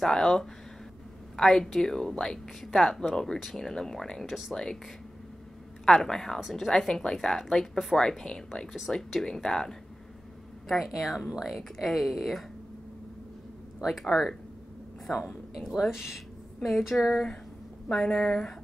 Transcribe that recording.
Style. I do like that little routine in the morning, just like out of my house, and just I think like that, like before I paint, like just like doing that. I am like a like art, film, English major, minor.